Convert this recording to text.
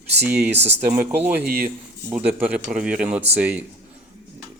Всієї системи екології буде перепровірено цей.